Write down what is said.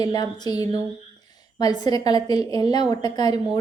എല്ലാം ചെയ്യുന്നു. മത്സരക്കളത്തിൽ എല്ലാ ഓട്ടക്കാരും.